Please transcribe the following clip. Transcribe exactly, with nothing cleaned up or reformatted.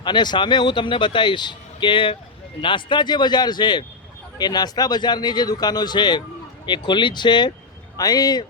અને સામે હું તમને બતાવીશ કે નાસ્તા જે બજાર છે, એ નાસ્તા બજારની જે દુકાનો છે એ ખુલ્લી જ છે અહીં.